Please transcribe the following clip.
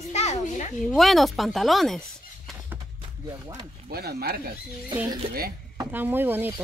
Y buenos pantalones. De aguante. Buenas marcas. Sí. Se le ve. Están muy bonitos.